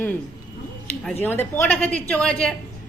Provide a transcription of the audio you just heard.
আজকে আমাদের পরোটা খেতে ইচ্ছে করেছে।